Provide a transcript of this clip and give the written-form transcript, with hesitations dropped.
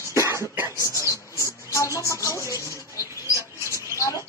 મારા મમ્મા ખાવું? મારો.